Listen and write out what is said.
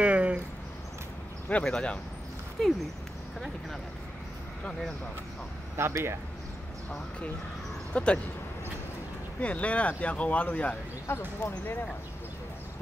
မင်းတို့ဘယ်သွားကြမလဲ သိပြီလေခင်ဗျားခဏလာ ကျွန်တော်လဲတန်းသွားပါဟုတ် ဒါပေးရ โอเค တက်တက်ကြီး ပြီးရင်လဲတာပြန်ခေါ်သွားလို့ရတယ်လေ အဲ့ဆိုဟိုကောင်လေးလဲထဲမှာ။